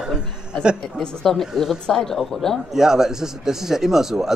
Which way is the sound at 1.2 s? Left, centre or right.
Centre.